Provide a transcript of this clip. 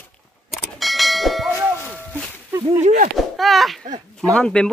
Mohan bamboo.